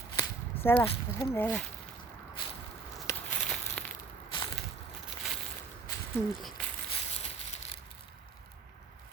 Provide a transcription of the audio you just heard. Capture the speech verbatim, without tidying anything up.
ใส่ล่ะไปทางไหนล่ะ อืม